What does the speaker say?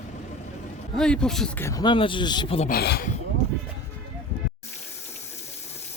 No i po wszystkim. Mam nadzieję, że się podobało.